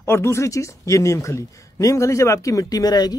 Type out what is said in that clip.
और दूसरी चीज ये नीम खली। नीम खली जब आपकी मिट्टी में रहेगी।